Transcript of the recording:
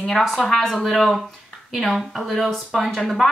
It also has a little, you know, a little sponge on the bottom.